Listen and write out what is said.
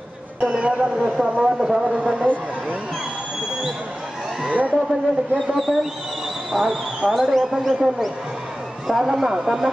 నివేదన చేస్తూ అమ్మవారిని స్వాగతించండి. గేట్ ఓపెన్ చేయండి, gate open already open చేసి ఉంది. చాలమ్మ.